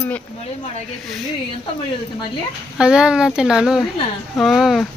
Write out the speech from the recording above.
ಮಳೆ ಮಾಡಾಗೈತಿ. ಎಂತ ಮಳೆ ಇರ್ತೈತಿ ಮಲ್ಲಿ? ಅದ ಅನ್ನತ್ತೆ ನಾನು. ಹ್ಞೂ.